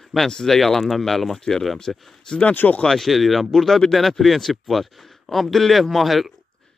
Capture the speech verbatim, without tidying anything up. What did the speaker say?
Mən sizə yalandan məlumat verirəmsə. Sizdən çox xahiş edirəm. Burada bir dənə prinsip var. Abdullayev Mahir.